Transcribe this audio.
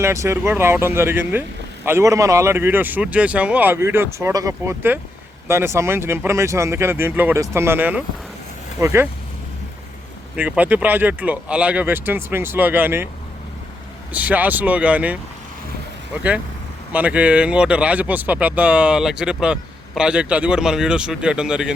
Land share కూడా రావడం జరిగింది. అది కూడా మనం already video shoot చేశాము. ఆ వీడియో చూడకపోతే దానికి సంబంధించిన ఇన్ఫర్మేషన్ అందుకనే దీంట్లో కూడా ఇస్తున్నా నేను. ఓకే, మీకు ప్రతి ప్రాజెక్టులో అలాగే వెస్టర్న్ స్ప్రింగ్స్లో కానీ, షాస్లో కానీ, ఓకే, మనకి ఇంకోటి రాజపుష్ప పెద్ద లగ్జరీ ప్రాజెక్ట్, అది కూడా మనం వీడియో షూట్ చేయడం జరిగింది.